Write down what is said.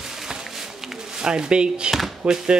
I bake with